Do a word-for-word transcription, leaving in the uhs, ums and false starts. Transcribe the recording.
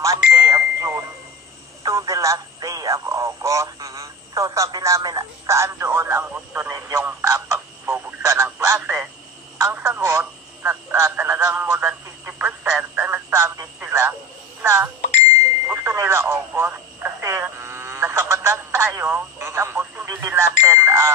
Monday of June to the last day of August. So sabi namin, saan doon ang gusto ninyong uh, pagbubuksan ng klase? Ang sagot, na, uh, talagang more than fifty percent ang nagsabi sila na gusto nila August kasi nasa batas tayo, tapos hindi din natin uh,